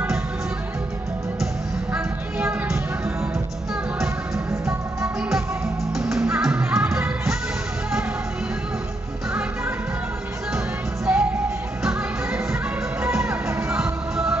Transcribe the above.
Around you. I be on the come around to the spot that we met. I'm not the type of girl for you. I got nothing to pretend. I'm the type of girl you call.